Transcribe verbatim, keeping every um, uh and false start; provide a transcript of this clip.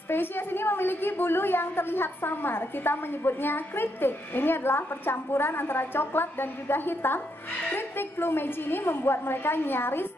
Spesies ini memiliki bulu yang terlihat samar. Kita menyebutnya cryptic. Ini adalah percampuran antara coklat dan juga hitam. Cryptic plumage ini membuat mereka nyaris.